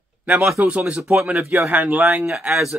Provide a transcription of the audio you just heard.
Now, my thoughts on this appointment of Johan Lange as